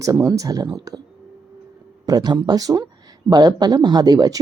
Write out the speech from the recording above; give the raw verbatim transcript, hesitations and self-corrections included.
मन झालं नव्हतं. प्रथमपासून बाळप्पाला महादेवाची.